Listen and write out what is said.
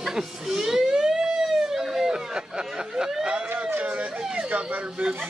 I don't know, Toad. I think he's got better boobs.